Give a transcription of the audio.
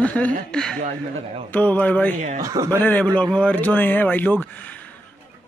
तो भाई भाई बने रहे ब्लॉग में, और जो नहीं है भाई लोग।